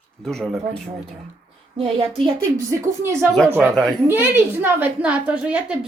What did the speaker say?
Pod Dużo lepiej się widzi. wodą. Nie, ja tych bzyków nie założę. Zakładaj. Nie licz nawet na to, że ja te